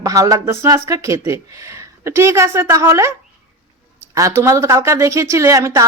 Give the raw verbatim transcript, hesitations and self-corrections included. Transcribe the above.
ভালো লাগতেছে না আজকে খেতে। তো ঠিক আছে তাহলে, আর তোমরা তো কালকা দেখেছিলে আমি।